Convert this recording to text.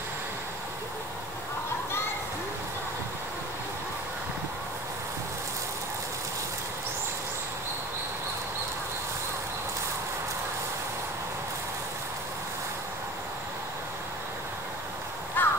(no speech)